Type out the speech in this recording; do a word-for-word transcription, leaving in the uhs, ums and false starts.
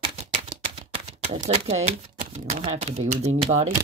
That's okay. You don't have to be with anybody.